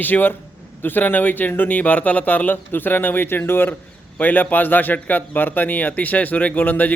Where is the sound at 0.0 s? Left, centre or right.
Left.